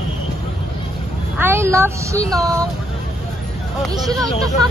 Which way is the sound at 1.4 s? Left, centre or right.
Centre.